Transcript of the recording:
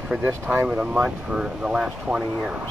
For this time of the month for the last 20 years.